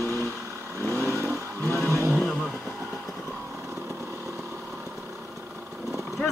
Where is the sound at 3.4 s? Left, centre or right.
Right.